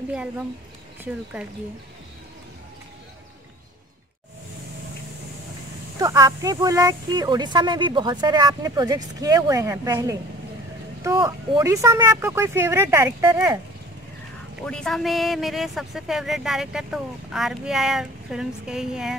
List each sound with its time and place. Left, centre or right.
0.1 s speech: centre
5.9 s speech: centre
14.6 s speech: centre